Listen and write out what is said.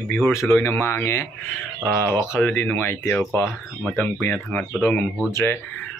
ꯚꯤꯌꯨꯋꯔꯁꯨ ꯂꯣꯏꯅ ꯃꯥꯡꯉꯦ꯫ ꯋꯥꯈꯜꯗꯗꯤ ꯅꯨꯡꯉꯥꯏꯇꯦꯕꯀꯣ, ꯃꯇꯝ ꯀꯨꯏꯅ ꯊꯥꯡꯒꯠꯄꯗꯣ ꯉꯝꯍꯧꯗ꯭ꯔꯦ꯫